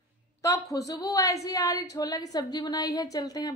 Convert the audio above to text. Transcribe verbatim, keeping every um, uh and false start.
तो खुशबू ऐसी आ रही, छोला की सब्जी बनाई है। चलते हैं।